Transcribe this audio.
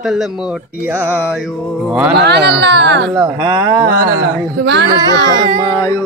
موٽي آيو. سبحان الله. سائين حڪم جو فرمايو.